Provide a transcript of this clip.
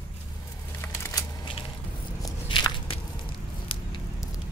(no speech)